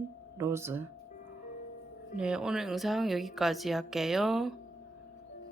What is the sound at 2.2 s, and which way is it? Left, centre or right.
Speech, centre.